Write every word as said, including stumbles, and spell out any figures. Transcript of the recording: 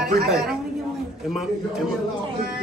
Prepay. Am I, am I?